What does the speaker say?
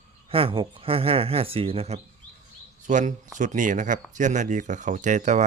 56 55 54 นะครับ ส่วนชุดนี้นะครับเซียนนาดีก็เข้าใจแต่ว่า